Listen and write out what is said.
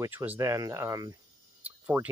Which was then 14.